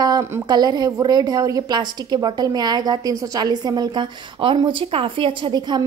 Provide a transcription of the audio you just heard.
Colour है वो red है और ये प्लास्टिक के बॉटल में आएगा 340 ml का, और मुझे काफ़ी अच्छा दिखा।